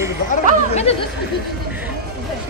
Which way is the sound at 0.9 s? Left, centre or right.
Centre.